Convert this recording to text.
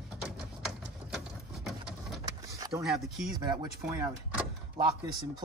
Don't have the keys, but at which point I would lock this in place.